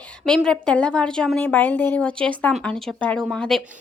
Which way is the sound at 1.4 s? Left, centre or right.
Left.